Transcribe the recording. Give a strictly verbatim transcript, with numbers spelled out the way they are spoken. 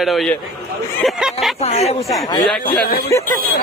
এটা ওই রিঅ্যাকশন।